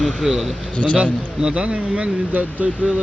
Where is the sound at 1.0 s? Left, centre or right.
Right.